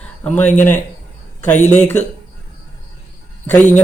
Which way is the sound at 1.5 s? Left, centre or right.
Left.